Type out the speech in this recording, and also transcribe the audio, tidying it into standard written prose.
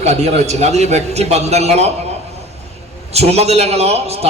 അടിയറ വെച്ചില്ല. അതിന് വ്യക്തി ബന്ധങ്ങളോ ചുമതലകളോ.